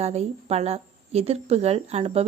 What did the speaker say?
பல எதிர்ப்புகள்.